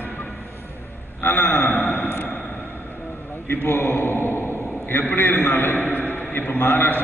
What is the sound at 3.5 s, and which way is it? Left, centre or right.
A man's voice, left.